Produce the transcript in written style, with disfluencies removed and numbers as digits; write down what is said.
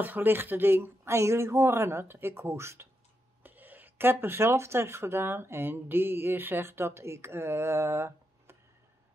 Verlichte ding. En jullie horen het, ik hoest. Ik heb een zelftest gedaan en die zegt dat ik